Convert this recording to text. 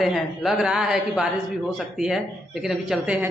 हैं। लग रहा है कि बारिश भी हो सकती है, लेकिन अभी चलते हैं।